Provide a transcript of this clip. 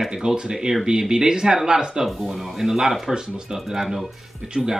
Had to go to the Airbnb. They just had a lot of stuff going on and a lot of personal stuff that I know that you guys